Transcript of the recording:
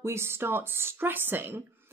We start stressing.